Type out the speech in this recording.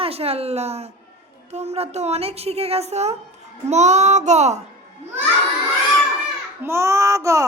মাশাআল্লাহ, তোমরা তো অনেক শিখে গেছো। ম গ, ম গ।